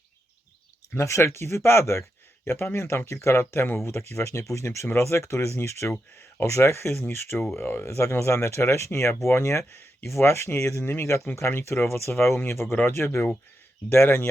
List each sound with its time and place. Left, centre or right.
0.9 s speech: left
3.1 s speech: left
6.9 s speech: left
12.7 s speech: left
13.9 s speech: left